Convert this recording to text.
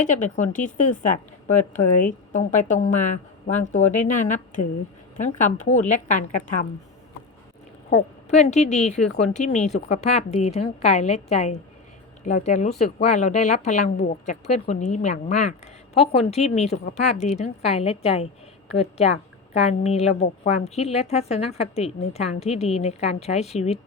จะเป็นคนที่ซื่อสัตย์ เปิดเผย ตรงไปตรงมา วางตัวได้น่านับถือ ทั้งคำพูดและการกระทำ 6. เพื่อนที่ดีคือคนที่มีสุขภาพดีทั้งกายและใจ เราจะรู้สึกว่าเราได้รับพลังบวกจากเพื่อนคนนี้อย่างมาก เพราะคนที่มีสุขภาพดีทั้งกายและใจ เกิดจากการมีระบบความคิดและทัศนคติในทางที่ดีในการใช้ชีวิต